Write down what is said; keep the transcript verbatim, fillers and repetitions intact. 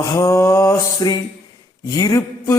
மகாஸ்ரீ இருப்பு.